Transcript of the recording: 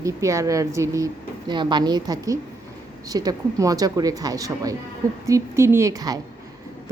পেয়ারার জেলি বানিয়ে থাকি। সেটা খুব মজা করে খায় সবাই, খুব তৃপ্তি নিয়ে খায়।